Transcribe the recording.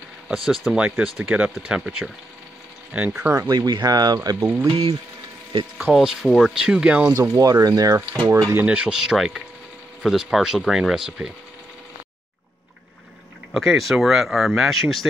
a system like this to get up the temperature. And currently we have, I believe it calls for 2 gallons of water in there for the initial strike for this partial grain recipe. Okay, so we're at our mashing station.